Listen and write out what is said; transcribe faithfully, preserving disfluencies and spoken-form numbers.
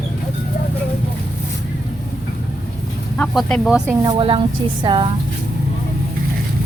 Ako te bossing na walang cheese ah.